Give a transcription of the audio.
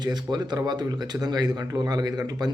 చేసుకోవాలి. తర్వాత వీళ్ళు ఖచ్చితంగా 5 గంటలు, 4-5 గంటలు పని.